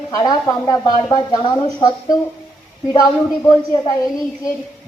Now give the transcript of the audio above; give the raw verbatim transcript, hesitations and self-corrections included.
খারাপ, আমরা বারবার জানানো সত্ত্বেও পিডব্লিউডি বলছে এটা এনএইচের।